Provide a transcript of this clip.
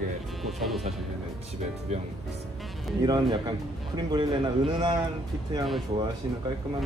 좋고 저도 사실 얘는 집에 두 병 있어요. 이런 약간 크림 브륄레나 은은한 피트향을 좋아하시는 깔끔한.